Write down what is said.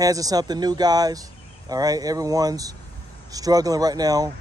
Hands of something new, guys. All right, everyone's struggling right now.